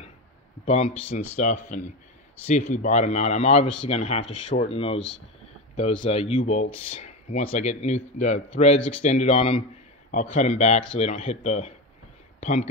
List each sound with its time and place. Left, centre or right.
1.1 s speech: left
6.0 s speech: left